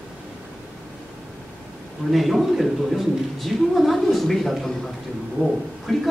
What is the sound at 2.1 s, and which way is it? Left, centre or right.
A man's voice, centre.